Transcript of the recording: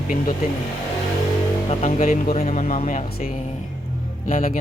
Pindutin eh. Tatanggalin ko rin naman mamaya kasi lalagyan.